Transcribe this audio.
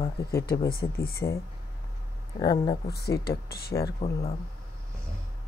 আমাকে কেটে বেছে দিছে, রান্না করছি, এটা একটু শেয়ার করলাম।